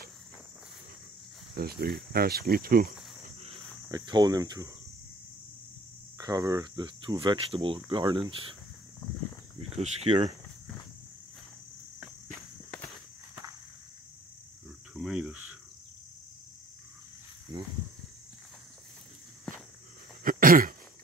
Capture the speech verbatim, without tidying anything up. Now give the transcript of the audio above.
As they asked me to, I told them to cover the two vegetable gardens because here are tomatoes. No?